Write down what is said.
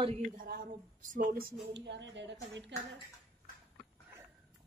और ये इधर आ रहा, स्लोली स्लोली आ रहे हैं, डैडा का वेट कर रहे हैं।